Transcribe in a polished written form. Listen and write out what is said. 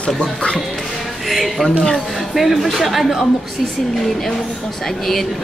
Sa bag ko. Ito, meron ba siyang ano, amoxicillin? Ewan ko kung saan niya yan.